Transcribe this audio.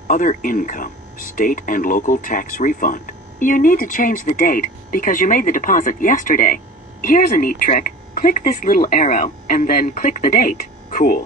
Other income, state and local tax refund. You need to change the date because you made the deposit yesterday. Here's a neat trick. Click this little arrow and then click the date. Cool.